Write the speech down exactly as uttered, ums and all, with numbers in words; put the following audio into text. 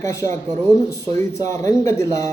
नकाशा करून सोयीचा रंग दिला.